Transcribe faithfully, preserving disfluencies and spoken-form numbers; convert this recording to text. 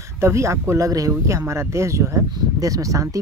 तभी आपको लग रही होगी कि हमारा देश जो है, देश में शांति।